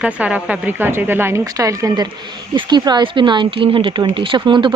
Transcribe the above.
का सारा फैब्रिक आ जाएगा लाइनिंग स्टाइल के अंदर। इसकी प्राइस भी 1920। शफून।